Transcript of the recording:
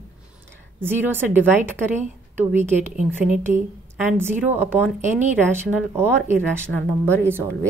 0 से divide करें तो we get infinity and 0 upon any rational और irrational number is always.